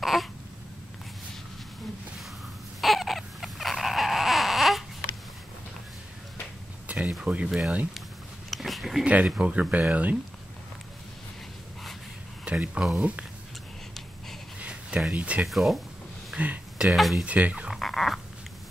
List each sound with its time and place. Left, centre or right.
0.0 s babbling: centre
2.8 s baby cry: centre
6.9 s a sound: centre
7.2 s speech: centre
8.5 s a sound: centre
9.0 s speech: centre
12.4 s speech: centre
14.6 s a sound: centre
15.1 s speech: centre
15.4 s speech: centre
16.3 s a sound: centre
16.7 s speech: centre
17.2 s speech: centre
17.6 s dog: centre